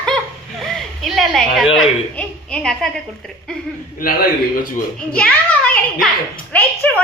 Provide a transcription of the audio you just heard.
இல்ல இல்ல, எங்க அக்கா அது நல்லா இருக்குது. ஏய், எங்க அக்காக்கு கொடுத்துரு. இல்ல, நல்லா இருக்குது, வச்சுக்கோ. ஏன் மாமா எனக்கு வச்சு.